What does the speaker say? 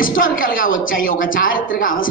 Historical గా వచ్చాయి, ఒక చారిత్రక అవసరం.